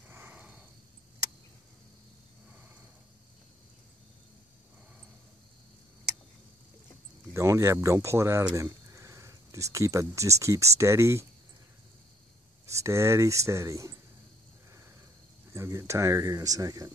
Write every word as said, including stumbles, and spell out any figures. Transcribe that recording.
Don't, yeah, don't pull it out of him. Just keep a, just keep steady, steady, steady. He'll get tired here in a second.